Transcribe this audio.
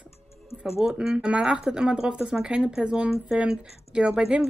Verboten. Man achtet immer darauf, dass man keine Personen filmt. Genau, bei dem